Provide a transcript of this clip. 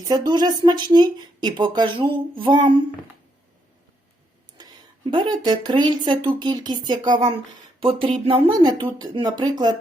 Це дуже смачні і покажу вам. Берете крильця, ту кількість, яка вам потрібна. У мене тут, наприклад,